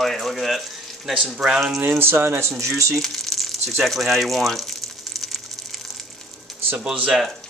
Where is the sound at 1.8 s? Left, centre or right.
Right.